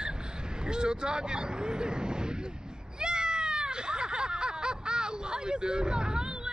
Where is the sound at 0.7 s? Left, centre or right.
Right.